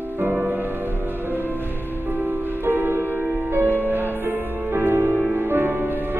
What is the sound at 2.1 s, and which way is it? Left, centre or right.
Music, right.